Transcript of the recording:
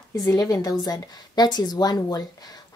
is 11,000. That is one wall.